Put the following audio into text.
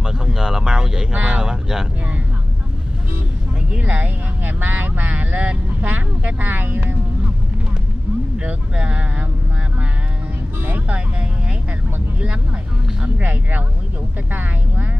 Mà không ngờ là mau vậy hả bác? Dạ. Dạ. Rồi với lại ngày mai mà lên khám cái tay được mà để coi cái ấy là mừng dữ lắm rồi. Ổng rầy rầu cái vụ cái tay quá.